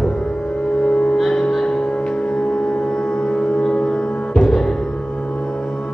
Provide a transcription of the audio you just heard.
हाँ जी, हाँ जी।